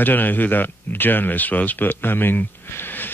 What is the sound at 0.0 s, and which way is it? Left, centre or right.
Speech, left.